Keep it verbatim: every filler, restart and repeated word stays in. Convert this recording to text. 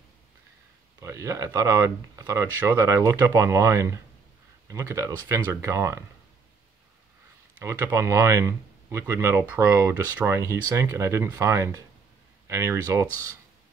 But yeah, I thought I would I thought I would show that. I looked up online, and look at that, those fins are gone. I looked up online Liquidmetal Pro destroying heatsink, and I didn't find any results.